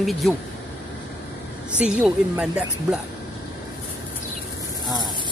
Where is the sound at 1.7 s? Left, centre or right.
Centre.